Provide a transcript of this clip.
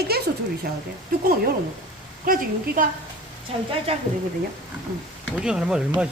계속 졸이셔야 돼요. 뚜껑을 열어놓고. 그래야지 윤기가 잘잘잘 흐르거든요. 오징어 하나만 얼마지?